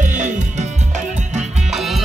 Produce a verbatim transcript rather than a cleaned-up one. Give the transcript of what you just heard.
(no speech)